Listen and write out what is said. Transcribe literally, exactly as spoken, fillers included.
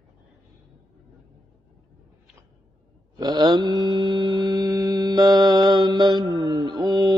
فأما من.